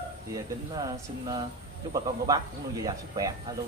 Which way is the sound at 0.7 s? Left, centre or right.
Centre.